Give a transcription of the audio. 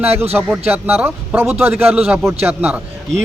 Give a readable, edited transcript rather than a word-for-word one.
నాయకులు సపోర్ట్ చేస్తున్నారు, ప్రభుత్వ అధికారులు సపోర్ట్ చేస్తున్నారు. ఈ